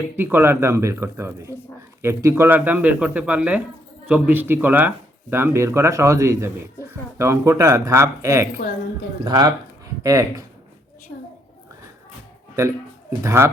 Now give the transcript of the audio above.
একটি কলার দাম বের করতে হবে। একটি কলার দাম বের করতে পারলে 24টি কলা দাম বের করা সহজ হয়ে যাবে। তো অঙ্কটা ধাপ এক, ধাপ এক। তাহলে ধাপ।